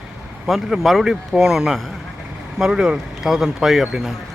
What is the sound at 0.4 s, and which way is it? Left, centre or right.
A man's voice, centre.